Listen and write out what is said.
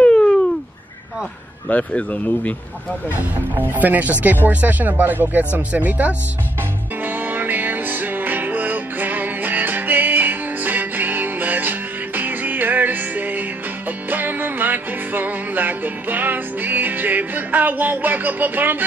Life is a movie. Finished the skateboard session. I'm about to go get some semitas. Morning soon will come when things will be much easier to say upon the microphone like a boss DJ, but I won't work up upon the